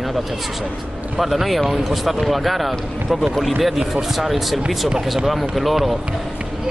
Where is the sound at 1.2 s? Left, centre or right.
Centre.